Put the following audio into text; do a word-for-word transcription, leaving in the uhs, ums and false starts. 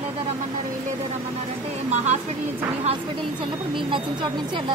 ఏదో రమ్మన్నారు, వీళ్ళు ఏదో రమ్మన్నారు అంటే మా హాస్పిటల్ నుంచి మీ హాస్పిటల్ నుంచి వెళ్ళినప్పుడు మీకు నచ్చిన చోట నుంచి వెళ్ళాలి.